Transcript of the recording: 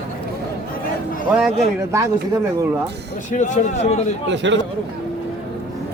ওই আঙ্কেল, এটা দাগ হয়েছে কেমনে গরুটা? সেটা।